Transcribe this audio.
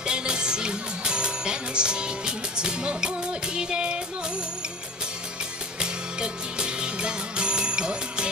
楽しい楽しいつもりでも時には本音。